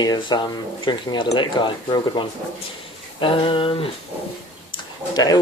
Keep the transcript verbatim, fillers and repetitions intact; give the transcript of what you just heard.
Of um, drinking out of that guy. Real good one. Um, Dale.